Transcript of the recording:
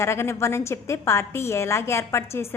జరగనివ్వనని చెప్తే పార్టీ ఎలాగ ఏర్పాటు చేశారు?